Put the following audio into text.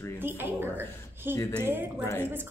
The anger. He did what he was